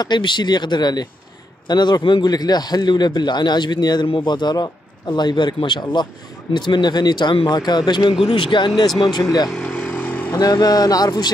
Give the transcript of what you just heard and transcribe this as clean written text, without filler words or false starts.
بالشيء اللي يقدر عليه. أنا دروك ما نقول لك لا حل ولا بلع، أنا عجبتني هذه المبادرة، الله يبارك ما شاء الله. نتمنى فاني تعم هكا باش ما نقولوش كاع الناس ما مش ملاح، أنا ما نعرفوش.